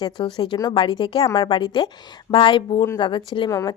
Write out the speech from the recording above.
তো সেই জন্য বাড়ি থেকে আমার বাড়িতে ভাই বোন, দাদার ছেলে, মামার।